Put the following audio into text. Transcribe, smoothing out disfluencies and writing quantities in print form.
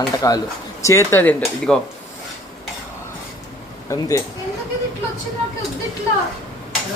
వంటకాలు చేత్తో తింటారు. ఇదిగో అంతే. ఎందుకు ఇది ఇట్లా వచ్చింది? నాకు వద్దు ఇట్లా.